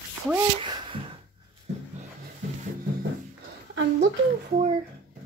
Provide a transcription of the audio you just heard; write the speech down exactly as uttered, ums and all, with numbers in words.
Where? I'm looking for.